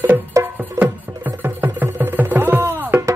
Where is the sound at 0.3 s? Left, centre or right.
Right.